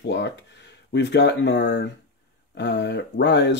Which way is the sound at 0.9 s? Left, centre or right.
Left.